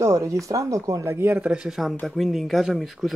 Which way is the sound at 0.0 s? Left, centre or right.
Right.